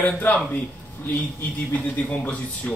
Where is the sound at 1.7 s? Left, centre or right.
Left.